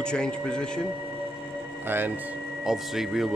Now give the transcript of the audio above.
Change position, and obviously we will